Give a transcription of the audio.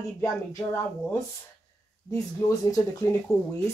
Labia majora once. This goes into the clinical ways.